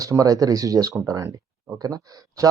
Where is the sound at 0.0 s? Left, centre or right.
Right.